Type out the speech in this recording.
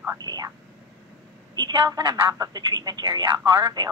RKM. Details and a map of the treatment area are available.